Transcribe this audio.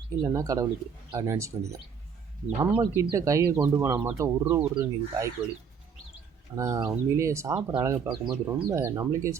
இல்லைன்னா கடவுளுக்கு அப்படின்னு நினச்சிக்க வேண்டியதான். நம்ம கிட்ட கையை கொண்டு போனால் மட்டும் உர்ரு உர்ருங்குது தாய்க்கோழி. ஆனால் உண்மையிலேயே சாப்பிட்ற அழகை பார்க்கும்போது ரொம்ப நம்மளுக்கே.